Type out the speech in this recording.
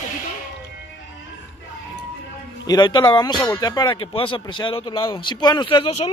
Y ahorita la vamos a voltear para que puedas apreciar el otro lado. ¿Sí pueden ustedes dos solos?